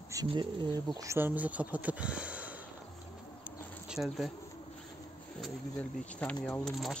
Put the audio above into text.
Şimdi bu kuşlarımızı kapatıp içeride güzel bir iki tane yavrum var.